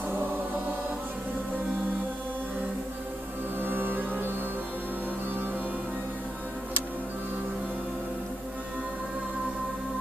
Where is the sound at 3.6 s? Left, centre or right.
Right.